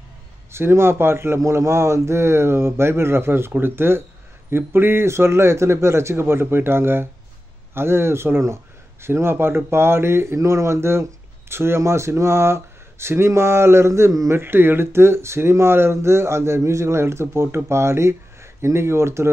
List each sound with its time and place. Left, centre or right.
0.5 s speech: right
1.4 s a man's voice: right
14.3 s speech: right